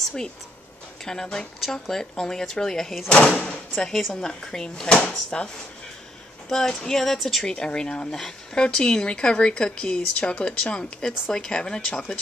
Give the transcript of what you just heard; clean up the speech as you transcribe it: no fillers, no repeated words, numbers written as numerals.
Sweet, kind of like chocolate, only it's really a hazelnut cream type stuff. But yeah, that's a treat every now and then. Protein recovery cookies, chocolate chunk. It's like having a chocolate